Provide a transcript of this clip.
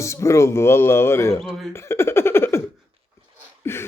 Süper oldu vallahi var ya. Bakayım.